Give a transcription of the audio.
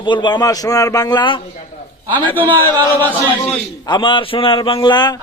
বলবো আমার সোনার বাংলা, আমি তোমায় ভালোবাসি। আমার সোনার বাংলা।